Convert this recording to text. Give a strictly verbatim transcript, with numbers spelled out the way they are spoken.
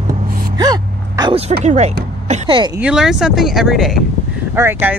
I was freaking right. Hey, you learn something every day. All right, guys.